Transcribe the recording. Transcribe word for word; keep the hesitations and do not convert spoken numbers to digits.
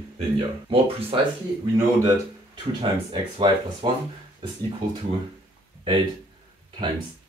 linear. More precisely, we know that two times xy plus one is equal to eight times